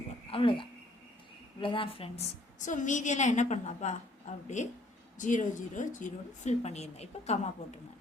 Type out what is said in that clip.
1. அவ்வளோதான், இவ்வளோதான் friends. So மீதியெல்லாம் என்ன பண்ணலாம்ப்பா? அப்படியே 0 0 0ன்னு ஃபில் பண்ணிடுங்க. இப்போ கமா போட்டுருங்க.